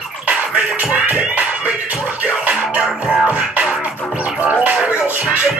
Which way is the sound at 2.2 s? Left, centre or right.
Right.